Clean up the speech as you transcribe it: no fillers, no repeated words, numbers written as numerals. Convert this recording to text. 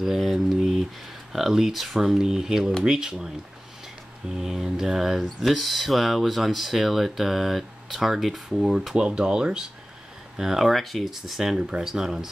Than the Elites from the Halo Reach line. And this was on sale at Target for $12. Or actually, it's the standard price, not on